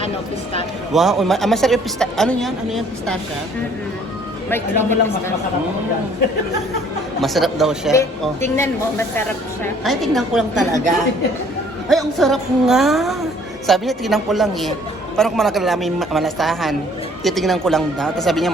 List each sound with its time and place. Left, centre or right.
0.9 s a man's voice: centre
4.4 s speech: centre
7.2 s a man's voice: centre
11.9 s a man's voice: centre